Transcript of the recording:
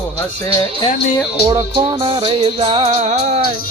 હશે એની ઓળખોણ રહી જાય.